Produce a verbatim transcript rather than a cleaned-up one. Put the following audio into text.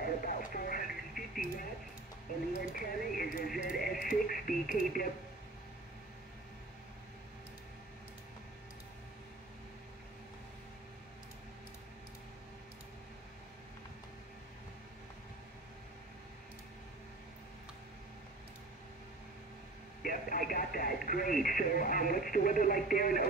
At about four hundred fifty watts, and the antenna is a Z S six B K W. Yep, I got that. Great. So um, what's the weather like there in